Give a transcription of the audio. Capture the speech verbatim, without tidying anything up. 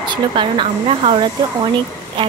ছিল, কারণ আমরা হাওড়াতে অনেক।